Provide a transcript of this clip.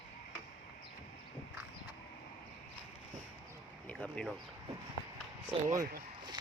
นี่ครับพี่น้อง โอ้ย